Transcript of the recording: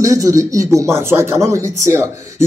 Lived with the Igbo man, so I cannot really tell.